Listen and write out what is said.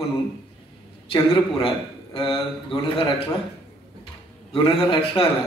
म्हणून चंद्रपुरात 2018ला.